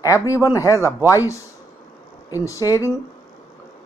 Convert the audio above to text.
Everyone has a voice in sharing.